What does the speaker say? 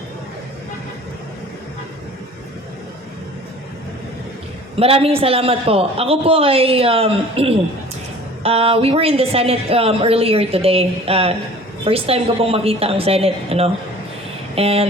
Maraming salamat po. Ako po ay, we were in the Senate earlier today. First time ko pong makita ang Senate, ano. And